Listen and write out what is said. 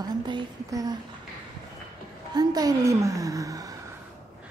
Lantai kita, lantai 5.